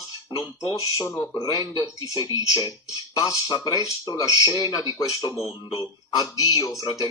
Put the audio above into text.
Non possono renderti felice. Passa presto la scena di questo mondo. Addio, fratello.